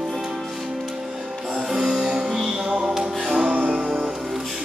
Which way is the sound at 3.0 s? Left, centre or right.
Centre.